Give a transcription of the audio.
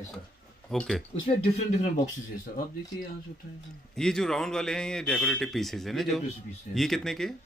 Okay. उसमें different different boxes है sir, आप देखिए यहाँ से उठाएं। ये जो राउंड वाले हैं ये डेकोरेटिव पीसेस है ना जो, ये कितने के?